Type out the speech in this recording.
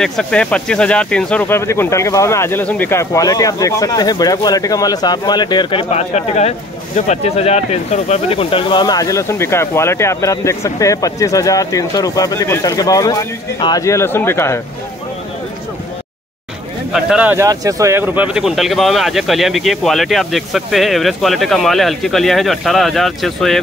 देख सकते हैं 25,300 रुपये प्रति क्विंटल के भाव में आज लहसुन बिका है। क्वालिटी आप देख सकते हैं, बढ़िया क्वालिटी का माल है, साफ माल है, ढेर करीब 5 कट्टे का है, जो 25,300 रुपये प्रति क्विंटल के भाव में आज लहसुन बिका है। क्वालिटी आप मेरा देख सकते हैं, 25,300 रुपये प्रति क्विंटल के भाव में आज ये लहसुन बिका है। 18,601 रुपये प्रति क्विंटल के भाव में आज ये कलियां बिकी है। क्वालिटी आप देख सकते हैं, एवरेज क्वालिटी का माल है, हल्की कलियां हैं, जो 18,601।